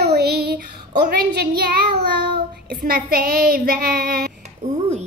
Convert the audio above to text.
Orange and yellow is my favorite. Ooh.